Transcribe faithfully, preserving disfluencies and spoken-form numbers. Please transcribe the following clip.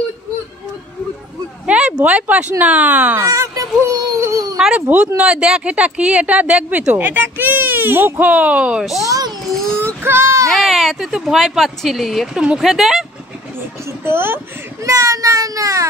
এই ভয় পাস না। আরে ভূত নয়, দেখ এটা কি, এটা দেখবি তো। এটা কি? মুখোশ। ও মুখোশ। হ্যাঁ, তুই তো ভয় পাচ্ছিলি, একটু মুখে দে। দেখি তো। না না না।